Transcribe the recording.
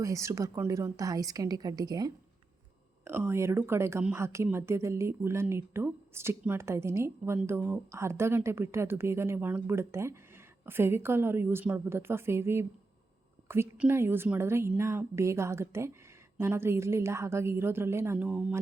ಹೆಸರು ಬರ್ಕೊಂಡಿರುವಂತಹ ice candy ಕಡ್ಡಿಗೆ ಎರಡೂ ಕಡೆ ಗಮ್ ಹಾಕಿ ಮಧ್ಯದಲ್ಲಿ ಉಲನ್ನಿಟ್ಟು ಸ್ಟಿಕ್ ಮಾಡ್ತಾಯಿದ್ದೀನಿ. ಒಂದು ಅರ್ಧ ಗಂಟೆ ಬಿಟ್ಟರೆ ಅದು ಬೇಗನೆ ಒಣಗಿಬಿಡುತ್ತೆ. ಫೆವಿಕಾಲ್ ಅವರು ಯೂಸ್ ಮಾಡ್ಬೋದು ಅಥವಾ ಫೆವಿ ಕ್ವಿಕ್ನ ಯೂಸ್ ಮಾಡಿದ್ರೆ ಇನ್ನೂ ಬೇಗ ಆಗುತ್ತೆ. ನನ್ನ ಹತ್ರ ಇರಲಿಲ್ಲ, ಹಾಗಾಗಿ ಇರೋದರಲ್ಲೇ ನಾನು.